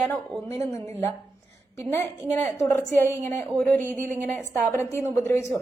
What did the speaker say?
ഒന്നിനും നിന്നില്ല. പിന്നെ ഇങ്ങനെ തുടർച്ചയായി ഇങ്ങനെ ഓരോ രീതിയിൽ ഇങ്ങനെ സ്ഥാപനത്തിൽ നിന്ന് ഉപദ്രവിച്ചു.